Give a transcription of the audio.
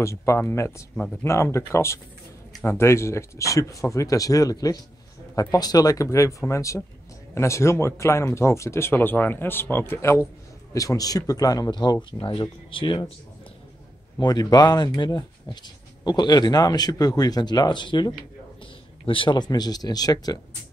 Is een paar met, maar met name de kask. Nou, deze is echt super favoriet. Hij is heerlijk licht. Hij past heel lekker begrepen voor mensen. En hij is heel mooi klein om het hoofd. Het is weliswaar een S, maar ook de L is gewoon super klein om het hoofd. En hij is ook, zie je het? Mooi die baan in het midden. Echt ook wel aerodynamisch, super goede ventilatie natuurlijk. Wat ik zelf mis is de insecten.